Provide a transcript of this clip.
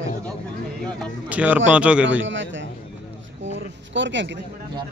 4-5 हो गए भाई। स्कोर क्या कितना?